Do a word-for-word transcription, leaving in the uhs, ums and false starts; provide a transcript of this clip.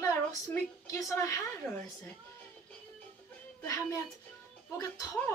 Lära oss mycket såna här rörelser. Det här med att våga ta.